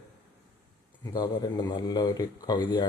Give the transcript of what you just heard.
എന്താ പറയണ്ടത്, നല്ല ഒരു കവിതയാണ്.